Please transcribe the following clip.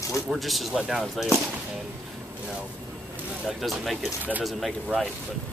We're just as let down as they are, and you know that doesn't make it right. But.